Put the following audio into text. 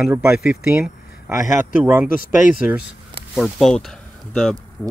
100 by 15, I had to run the spacers for both the